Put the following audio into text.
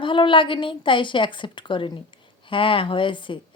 ভালো লাগেনি, তাই সে অ্যাকসেপ্ট করেনি। হ্যাঁ, হয়েছে।